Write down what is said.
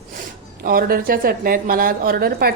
ऑर्डरच्या चटण्या आहेत. मला आज ऑर्डर.